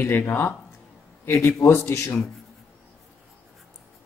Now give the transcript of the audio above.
मिलेगा adipose tissue में।